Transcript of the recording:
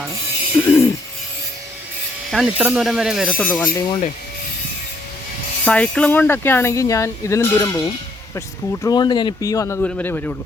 ഞാൻ ഇത്ര ദൂരം വരെ വരത്തുള്ളൂ വണ്ടിയും കൊണ്ടേ. സൈക്കിളും കൊണ്ടൊക്കെ ആണെങ്കിൽ ഞാൻ ഇതിലും ദൂരം പോകും. പക്ഷെ സ്കൂട്ടർ കൊണ്ട് ഞാൻ ഇപ്പോൾ ഈ വന്ന ദൂരം വരെ വരുള്ളൂ.